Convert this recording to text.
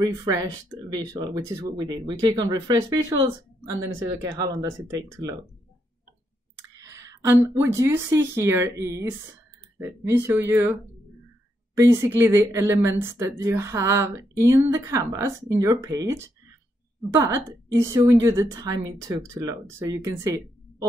Refreshed visual, which is what we did. We click on refresh visuals and then it says, okay, how long does it take to load? And what you see here is, let me show you basically the elements that you have in the canvas, in your page, but it's showing you the time it took to load. So you can see